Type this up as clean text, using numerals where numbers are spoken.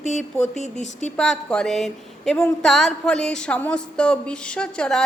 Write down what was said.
প্রতি দৃষ্টিপাত করেন এবং তার ফলে সমস্ত বিশ্ব।